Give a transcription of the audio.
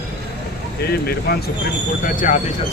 हे मेहरबान सुप्रीम कोर्टाच्या आदेशाचं.